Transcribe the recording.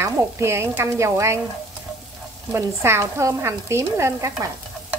Một thìa anh canh dầu ăn. Mình xào thơm hành tím lên các bạn.